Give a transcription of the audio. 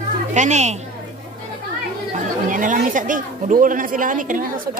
Kani. Unya na lang ni sa di. Muduol na sila ani kanila sa.